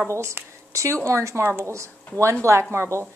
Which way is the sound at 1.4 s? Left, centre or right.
Right.